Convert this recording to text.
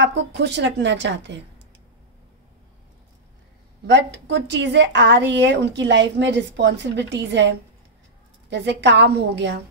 आपको खुश रखना चाहते हैं, बट कुछ चीज़ें आ रही है उनकी लाइफ में, रिस्पॉन्सिबिलिटीज़ है, जैसे काम हो गया।